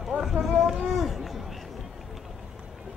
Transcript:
Forza Leoni!